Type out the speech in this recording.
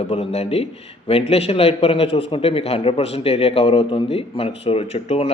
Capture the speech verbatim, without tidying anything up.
ఉందండి. Ventilation, light పరంగా చూసుకుంటే మీకు hundred percent area cover అవుతుంది. మనకు చుట్టూ ఉన్న.